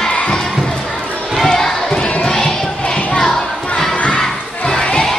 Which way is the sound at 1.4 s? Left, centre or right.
Centre.